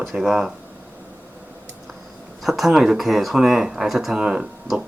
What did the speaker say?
제가 사탕을 이렇게 손에 알사탕을